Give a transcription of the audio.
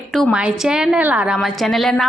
To my channel. আর আমার চ্যানেলের নাম।